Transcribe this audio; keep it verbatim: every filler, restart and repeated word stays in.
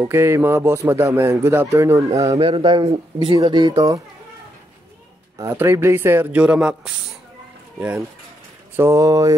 Okay mga boss, madam, ayan. Good afternoon. Uh, meron tayong bisita dito. Uh, Trailblazer Duramax. Yan. So,